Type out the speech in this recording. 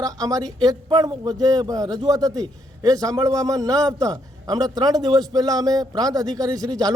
અમારી એક પણ જે રજૂઆત હતી એ સાંભળવામાં ન આવતા હમણાં 3 દિવસ પહેલાં અમે પ્રાંત અધિકારી શ્રી ઝાલોદ.